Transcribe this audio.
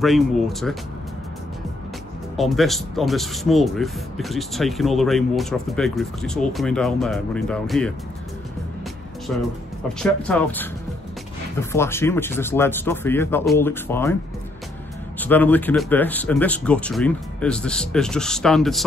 Rainwater on this small roof, because it's taking all the rainwater off the big roof, because it's all coming down there and running down here. So I've checked out the flashing, which is this lead stuff here. That all looks fine. So then I'm looking at this, and this guttering is just standard.